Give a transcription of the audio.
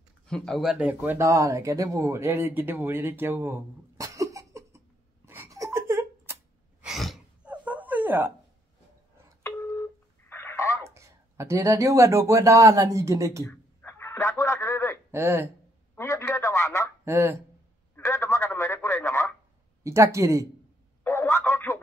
Auga ndekwenda wana, reke ndĩmũhũre rĩngĩ, ndĩmũhũre rĩngĩ auga ũguo. Aya. Atĩ na ndiauga ndũkwenda wana ningĩ nĩkĩ? Ndakwĩra atĩrĩrĩ. Niĩ ndirenda wana. Ndĩrenda 200 ngũre nyama. Itakĩrĩ. Wakorwo ti.